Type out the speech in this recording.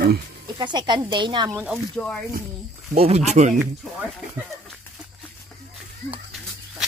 Ika-second day namon of journey. Bobo journey. Adventure.